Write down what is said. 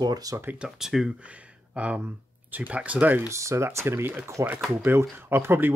So I picked up two packs of those. So that's going to be quite a cool build. I probably